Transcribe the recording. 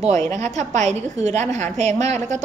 บ่อยนะคะ ถ้าไปนี่ก็คือร้านอาหารแพงมากแล้วก็